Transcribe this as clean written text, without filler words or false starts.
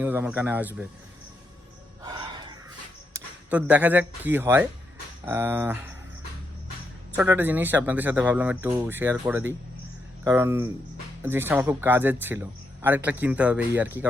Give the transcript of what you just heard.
News আমার কানে আসবে। তো দেখা যাক কি হয়। ছোট একটা জিনিস আপনাদের সাথে ভাবলাম একটু শেয়ার করে দিই, কারণ জিনিসটা আমার খুব কাজের ছিল। আরেকটা কিনতে হবে এই আর কি।